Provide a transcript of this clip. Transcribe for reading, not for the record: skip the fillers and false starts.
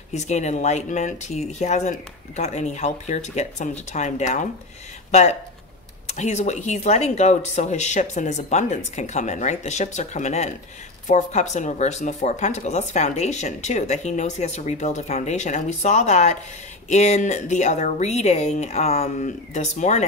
He's gained enlightenment. He hasn't got any help here to get someone to tie him down, but he's letting go so his ships and his abundance can come in, right? The ships are coming in. Four of Cups in reverse and the Four of Pentacles. That's foundation too, that he knows he has to rebuild a foundation. And we saw that in the other reading this morning.